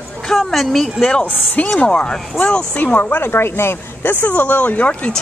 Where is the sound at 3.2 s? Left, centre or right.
Left.